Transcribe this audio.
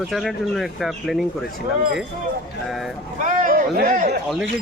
প্রচারের জন্য একটা প্ল্যানিং করেছিলাম যে অলরেডি।